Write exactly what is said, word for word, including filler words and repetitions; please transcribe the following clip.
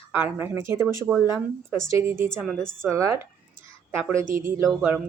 আর আমরা এখানে খেতে বসে পড়লাম। ফার্স্টে দিয়ে দিয়েছে আমাদের স্যালাড, তারপরে দিয়ে দিল গরম।